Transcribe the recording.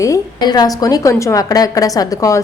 Oil రాసుకొని కొంచెం అక్కడక్కడ సర్దుకోవాల్సి.